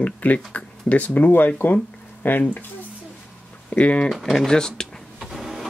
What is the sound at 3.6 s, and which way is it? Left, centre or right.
Speech, left.